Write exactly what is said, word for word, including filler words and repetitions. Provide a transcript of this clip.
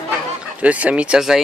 To jest samica.